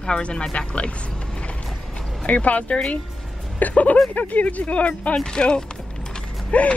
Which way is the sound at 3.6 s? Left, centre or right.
Left.